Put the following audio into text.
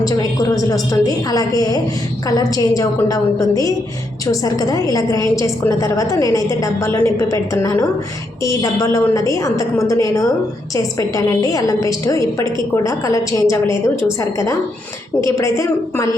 కొంచెం ఎక్కువ రోజులు వస్తుంది. అలాగే కలర్ చేంజ్ అవ్వకుండా ఉంటుంది. చూసారు కదా, ఇలా గ్రైండ్ చేసుకున్న తర్వాత నేనైతే డబ్బాలో నింపి పెడుతున్నాను. ఈ డబ్బాలో ఉన్నది అంతకుముందు నేను చేసి పెట్టానండి అల్లం పేస్ట్. ఇప్పటికీ కూడా కలర్ చేంజ్ అవ్వలేదు, చూసారు కదా. ఇంక ఇప్పుడైతే మళ్ళీ.